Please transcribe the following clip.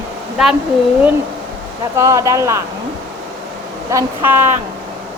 ด้านพื้น แล้วก็ด้านหลัง ด้านข้าง